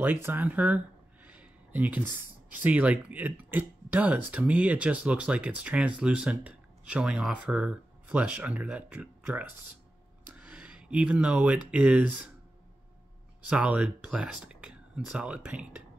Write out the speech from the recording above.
Lights on her, and you can see like it does. To me, it just looks like it's translucent, showing off her flesh under that dress, even though it is solid plastic and solid paint.